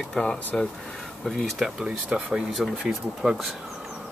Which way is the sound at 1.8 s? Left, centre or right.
Centre.